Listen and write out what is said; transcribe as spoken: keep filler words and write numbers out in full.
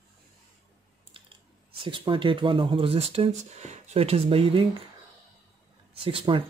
six point eight one ohm resistance. So it is measuring six point.